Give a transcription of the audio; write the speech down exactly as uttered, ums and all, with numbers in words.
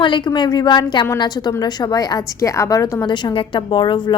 আলাইকুম এভরিওয়ান, কেমন আছো তোমরা সবাই? আজকে আবারও তোমাদের সঙ্গে একটা বড় ভ্লগ।